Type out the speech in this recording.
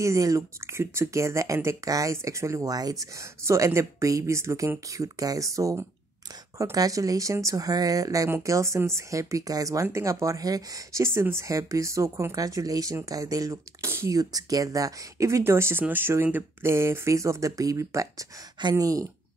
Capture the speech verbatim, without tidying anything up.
They look cute together, and the guy is actually white. So, and the baby is looking cute, guys. So congratulations to her. Like, Mogirl seems happy, guys. One thing about her, she seems happy. So congratulations, guys. They look cute together, even though she's not showing the, the face of the baby, but honey,